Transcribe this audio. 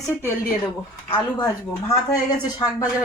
তেল দিয়ে দেবো, আলু ভাজবো, ভাত হয়ে গেছে, শাক ভাজা।